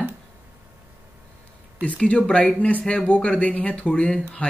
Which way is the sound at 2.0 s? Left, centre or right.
Left.